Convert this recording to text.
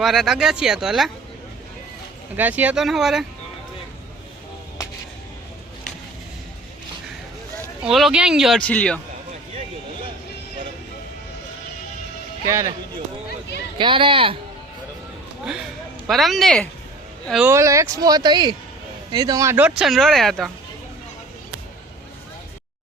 સવારે તો અગાસી હતો અલા, અગાસી હતો ને સવારે. ઓલો ક્યાં ગયો હર્ષિલ્યો? ક્યારે ક્યારે? પરમદે ઓલો એક્સપો હતો ઈ તો માં 150 રોડે હતો.